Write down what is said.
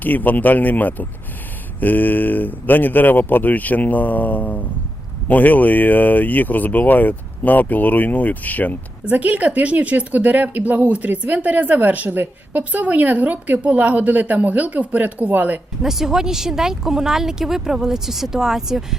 Такий вандальний метод. Дані дерева, падаючи на могили, їх розбивають навпіл, руйнують вщент. За кілька тижнів чистку дерев і благоустрій цвинтаря завершили. Попсовані надгробки полагодили та могилки впорядкували. На сьогоднішній день комунальники виправили цю ситуацію.